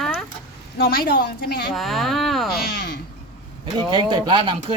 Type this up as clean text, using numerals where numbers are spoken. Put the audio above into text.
หน่อไม้ดองใช่ไหมคะ ว้าว อันนี้แกงไตปลาน้ำเคย